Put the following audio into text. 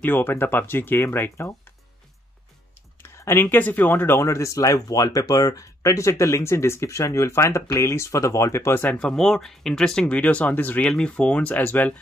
Open the PUBG game right now. And in case if you want to download this live wallpaper, try to check the links in description. You will find the playlist for the wallpapers, and for more interesting videos on these Realme phones as well,